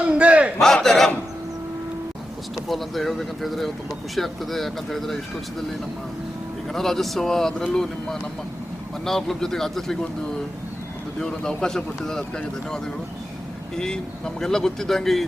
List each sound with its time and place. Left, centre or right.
0.0 s battle cry: right
0.6 s battle cry: centre
2.6 s speech: centre
6.7 s speech: centre
11.2 s speech: centre
13.7 s speech: centre